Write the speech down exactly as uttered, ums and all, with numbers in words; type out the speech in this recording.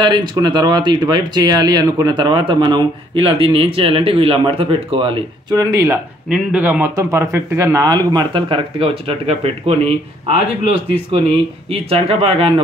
నిర్ధారించుకున్న తర్వాత ఇటువైపు చేయాలి అనుకున్న తర్వాత మనం ఇలా దీన్ని ఏం చేయాలంటే ఇలా మడత పెట్టుకోవాలి. చూడండి, ఇలా నిండుగా మొత్తం పర్ఫెక్ట్గా నాలుగు మడతలు కరెక్ట్గా వచ్చేటట్టుగా పెట్టుకొని ఆది బ్లౌజ్ తీసుకొని ఈ చంక భాగాన్ని.